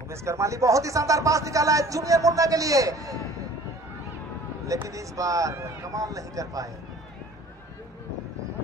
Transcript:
उमेश करमाली बहुत ही शानदार पास निकाला है जूनियर मुन्ना के लिए, लेकिन इस बार कमाल नहीं कर पाए।